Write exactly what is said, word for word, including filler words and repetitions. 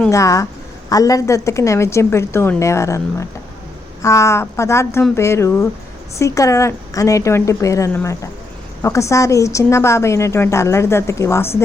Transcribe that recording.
అల్లరి దత్తకి నైవేద్యం పెడుతూ ఉండేవారు అన్నమాట. ఆ పదార్థం పేరు సీకరణ్ అనేటువంటి పేరు అన్నమాట. ఒకసారి చిన్న బాబు అయినటువంటి అల్లరి దత్తకి వాసుదేవ.